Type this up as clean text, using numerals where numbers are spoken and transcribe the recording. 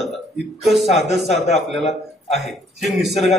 इतकं साधं साधं आपल्याला आहे हे निसर्गाने.